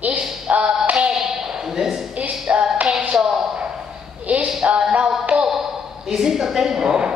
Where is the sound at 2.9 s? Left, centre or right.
Centre.